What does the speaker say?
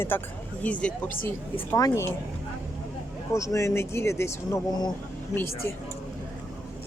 Так їздять по всій Іспанії кожної неділі десь в новому місті.